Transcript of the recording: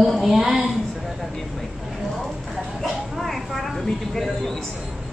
Ayan. Sara lagi yung mic. Ay, parang Gamitin mo na lang yung isa.